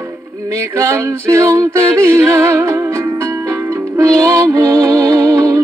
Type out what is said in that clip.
Mi canción te dirá lo mucho.